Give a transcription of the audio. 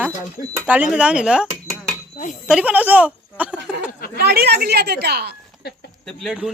तालीम जाऊन येलं तरी पण असो. गाडी लागली आहे का? ते प्लेट.